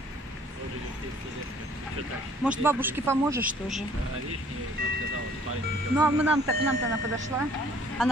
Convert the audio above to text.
Может, бабушке поможешь тоже? Ну, а к нам-то она подошла. Она